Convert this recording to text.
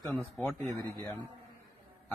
ഒന്ന് സ്പോട്ട് ചെയ്തിരിക്കുകയാണ്.